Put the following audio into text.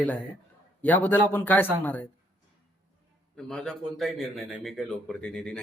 आहे, याबद्दल आपण काय सांगणार आहेत? माझा कोणताही निर्णय नाही, मी काही लोकप्रतिनिधी नाही.